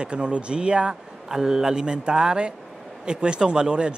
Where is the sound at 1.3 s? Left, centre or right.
Centre.